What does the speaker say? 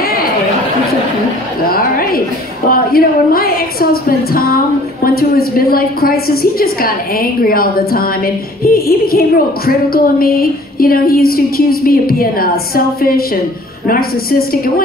All right. Well, you know, when my ex-husband Tom went through his midlife crisis, he just got angry all the time, and he became real critical of me. You know, he used to accuse me of being selfish and narcissistic. And one